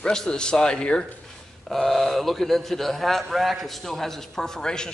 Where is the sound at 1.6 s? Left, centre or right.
Centre.